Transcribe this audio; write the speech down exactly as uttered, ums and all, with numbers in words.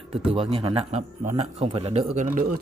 Từ từ bác nhé, nó nặng lắm, nó nặng không phải là đỡ cái nó đỡ.